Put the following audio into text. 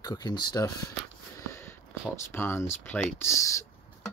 Cooking stuff, pots, pans, plates.